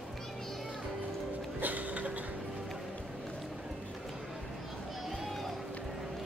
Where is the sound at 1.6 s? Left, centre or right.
Right.